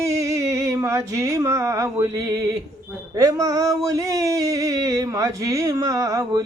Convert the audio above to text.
माझी माऊली, ए माऊली माझी माऊली.